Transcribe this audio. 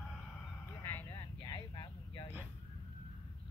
Với hai nữa anh giải ba con dơi á.